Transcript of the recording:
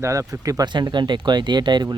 దాదాపు 50% కంటే ఎక్కువ అయితే ఏ టైర్.